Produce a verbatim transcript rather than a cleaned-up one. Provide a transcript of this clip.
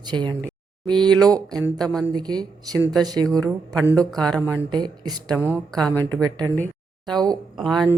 చేయండి. మీలో ఎంతమందికి చింత చిగురు పండు కారం అంటే ఇష్టమో కామెంట్ పెట్టండి. Stove on.